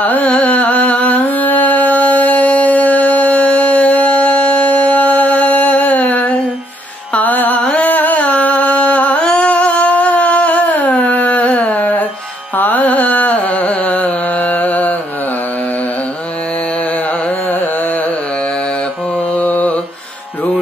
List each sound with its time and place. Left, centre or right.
0.0 s music: left
0.3 s carnatic music: left
9.3 s a sound: left
11.7 s music: left
12.5 s carnatic music: left
19.3 s mantra: left